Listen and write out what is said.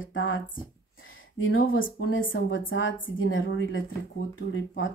Iertați. Din nou vă spune să învățați din erorile trecutului. Poate.